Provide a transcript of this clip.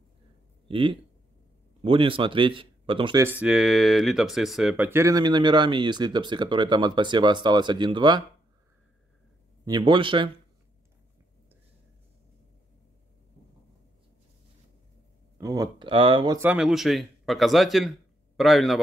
И будем смотреть, потому что есть литопсы с потерянными номерами, есть литопсы, которые там от посева осталось 1-2, не больше. Вот. А вот самый лучший показатель правильного